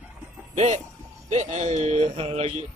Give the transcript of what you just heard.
Dek, Dek, lagi.